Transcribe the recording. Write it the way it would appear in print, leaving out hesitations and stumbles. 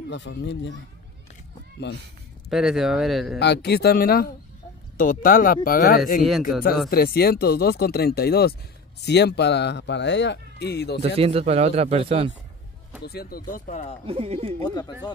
La familia. Bueno. Espérese, va a ver el... Aquí está, mira. Total a pagar 302. En 302,32. 100 para ella y 200 para otra persona. 202 para otra persona.